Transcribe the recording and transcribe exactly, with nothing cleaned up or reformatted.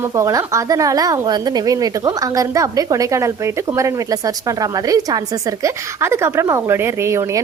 போகலாம். அதனால அவங்க வந்து நிவின் வீட்டுக்கும் அங்கேருந்து அப்படியே கொடைக்கானல் போயிட்டு குமரன் வீட்டில் சர்ச் பண்ணுற மாதிரி சான்சஸ் இருக்குது. அதுக்கப்புறம் அவங்களுடைய ரீயூனியன்.